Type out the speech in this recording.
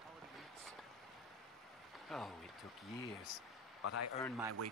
Oh, it took years, but I earned my way.